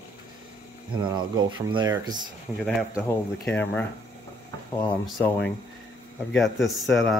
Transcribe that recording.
And then I'll go from there because I'm gonna have to hold the camera while I'm sewing. I've got this set